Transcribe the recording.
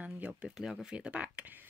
And your bibliography at the back.